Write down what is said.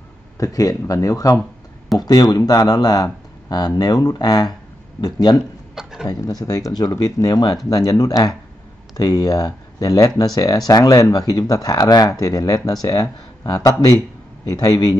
Thực hiện và nếu không. Mục tiêu của chúng ta đó là nếu nút A được nhấn. Đây, chúng ta sẽ thấy console viết nếu mà chúng ta nhấn nút A thì đèn LED nó sẽ sáng lên và khi chúng ta thả ra thì đèn LED nó sẽ tắt đi. Thì thay vì